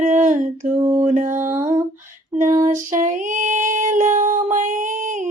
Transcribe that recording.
నా శైలమై.